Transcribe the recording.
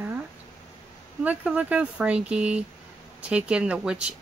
Look at Frankie taking the witch.